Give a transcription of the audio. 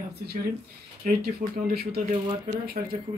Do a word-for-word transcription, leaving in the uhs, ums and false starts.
Half silk sari, eighty four কাউন্টের সুতা দিয়ে work করা। শাড়িটা খুব।